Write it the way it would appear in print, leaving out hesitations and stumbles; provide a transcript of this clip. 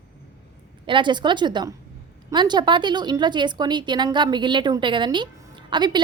ఎలా చేసుకోవాలో చూద్దాం. మనం చపాతీలు ఇంట్లో చేసుకొని తినంగా మిగిలినట్టు ఉంటాయి కదండి, అవి.